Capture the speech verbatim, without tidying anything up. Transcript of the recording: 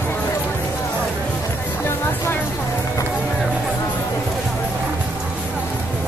No, that's not.